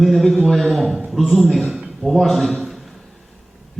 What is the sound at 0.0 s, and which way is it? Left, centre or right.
Speech, centre.